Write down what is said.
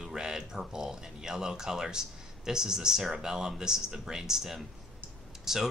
Red, purple, and yellow colors. This is the cerebellum. This is the brainstem. So